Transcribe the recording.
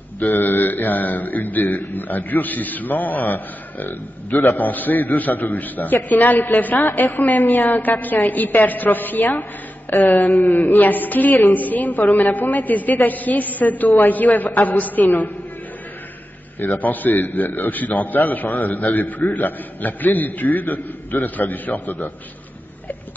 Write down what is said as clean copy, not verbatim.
Et un durcissement de la pensée de saint Augustin. Και από την άλλη πλευρά έχουμε μια κάποια υπερτροφία, μια σκλήρυνση, μπορούμε να πούμε, της διδαχής του Αγίου Αυγουστίνου. Et la pensée occidentale, à ce moment-là, n'avait plus la plénitude de la tradition orthodoxe.